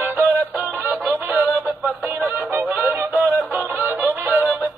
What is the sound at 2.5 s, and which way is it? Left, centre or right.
Music, right.